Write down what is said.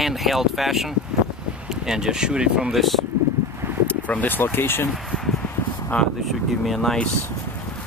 Handheld fashion and just shoot it from this location. This should give me a nice